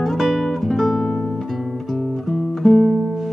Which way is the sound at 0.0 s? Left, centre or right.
Centre.